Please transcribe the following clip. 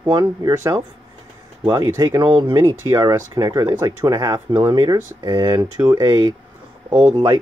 one yourself? Well, you take an old mini TRS connector, I think it's like 2.5 millimeters, and to a old light